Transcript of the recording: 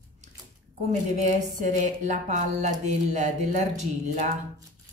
Come deve essere la palla dell'argilla.